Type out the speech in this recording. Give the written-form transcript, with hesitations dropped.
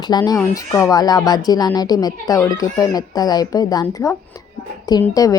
అట్లనే ఉంచుకోవాలి. ఆ బజ్జీలు అనేటివి మెత్తగా ఉడికిపోయి మెత్తగా అయిపోయి దాంట్లో తింటే.